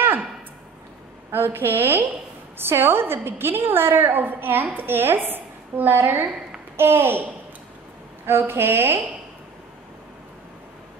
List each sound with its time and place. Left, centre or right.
1.3 s a woman's voice: right
8.3 s a woman's voice: right